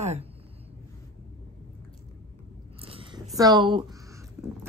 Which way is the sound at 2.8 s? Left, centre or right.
Centre.